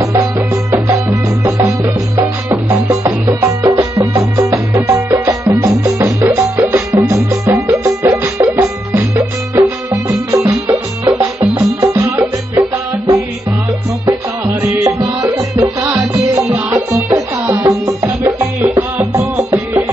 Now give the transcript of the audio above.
माता पिता की आंखों के तारे, माता पिता के आंखों के तारे, सबकी आंखों के।